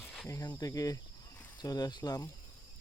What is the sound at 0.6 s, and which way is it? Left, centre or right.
Speech, left.